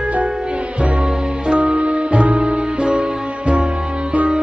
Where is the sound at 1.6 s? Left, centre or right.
Right.